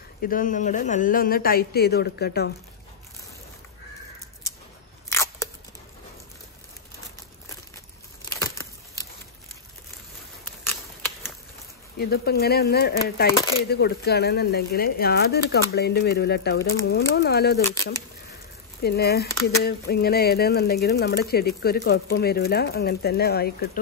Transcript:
ഇതൊന്നും കൂടെ നല്ല ഒന്ന് ടൈറ്റ് ചെയ്ത് കൊടുക്കുക കേട്ടോ. ഇതിപ്പോൾ ഇങ്ങനെ ഒന്ന് ടൈറ്റ് ചെയ്ത് കൊടുക്കുകയാണെന്നുണ്ടെങ്കിൽ യാതൊരു കംപ്ലൈൻറ്റും വരില്ല കേട്ടോ. ഒരു 3-4 ദിവസം പിന്നെ ഇത് ഇങ്ങനെ ഏതെന്നുണ്ടെങ്കിലും നമ്മുടെ ചെടിക്കൊരു കുഴപ്പം വരില്ല, അങ്ങനെ തന്നെ ആയി കിട്ടും.